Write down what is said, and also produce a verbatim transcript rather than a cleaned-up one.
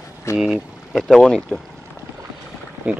Y está bonito.